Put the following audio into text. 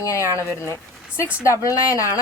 ഇങ്ങനെയാണ് വരുന്നത്. 699 ആണ്.